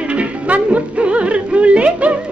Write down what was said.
Man muss nur zu leben.